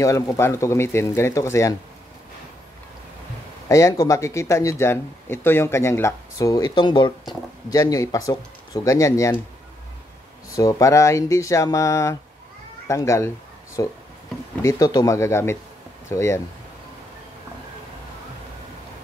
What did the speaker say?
Alam kung paano to gamitin. Ganito kasi yan. Ayan, kung makikita nyo dyan, ito yung kanyang lock. So, itong bolt, dyan nyo ipasok. So, ganyan yan. So, para hindi siya matanggal, so, dito to magagamit. So, ayan.